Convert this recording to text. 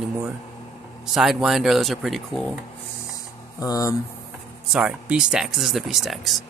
Anymore. Sidewinder, those are pretty cool. Sorry, Beastex. This is the Beastex.